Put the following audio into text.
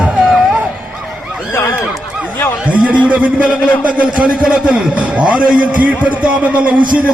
കയ്യടിയുടെ പിൻബലങ്ങളുണ്ടെങ്കിൽ കളിക്കളത്തിൽ ആരെയും കീഴ്പ്പെടുത്താമെന്നുള്ള ഉശിര്.